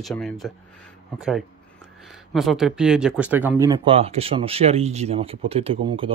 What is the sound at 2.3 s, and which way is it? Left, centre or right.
Speech, centre.